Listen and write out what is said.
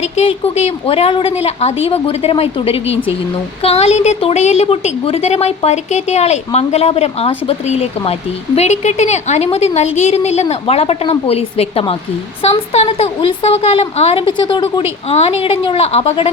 പരിക്കേൽക്കുകയും ഒരാളുടെ നില അതീവ ഗുരുതരമായി തുടരുകയും ചെയ്യുന്നു. കാലിന്റെ തുടയെല്ല് പൊട്ടി ഗുരുതരമായി പരിക്കേറ്റയാളെ മംഗലാപുരം ആശുപത്രിയിലേക്ക് മാറ്റി. വെടിക്കെട്ടിന് അനുമതി നൽകിയിരുന്നില്ലെന്ന് വളപട്ടണം പോലീസ് വ്യക്തമാക്കി. സംസ്ഥാനത്ത് ഉത്സവകാലം ആരംഭിച്ചതോടുകൂടി ആനയിടഞ്ഞുള്ള അപകട